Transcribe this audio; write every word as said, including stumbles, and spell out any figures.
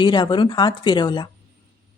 शरीरावरून हात फिरवला.